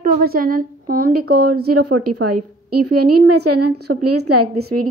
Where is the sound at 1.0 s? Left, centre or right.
Right.